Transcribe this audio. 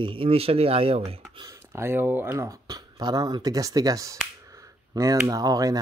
Initially ayaw eh. Ayaw, ano, parang ang tigas-tigas. Ngayon na, okay na.